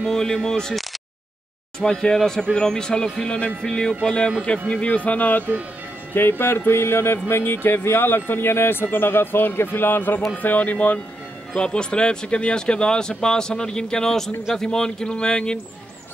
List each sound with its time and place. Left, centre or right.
0.0 s speech: centre
1.8 s speech: centre; by 5.4 s left
6.1 s speech: left
11.5 s speech: left